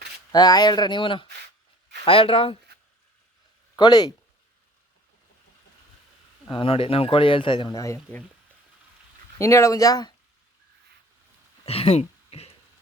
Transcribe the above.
ಆಯ್ ಹೇಳ್ರ ನೀವು, ಆಯ್ ಹೇಳ್ರ ಕೋಳಿ. ಹಾಂ, ನೋಡಿ, ನಮ್ಮ ಕೋಳಿ ಹೇಳ್ತಾ ಇದೆ ನೋಡಿ, ಆಯ್ ಅಂತ ಹೇಳಿ. ನೀನು ಹೇಳ ಮುಂಜಾ.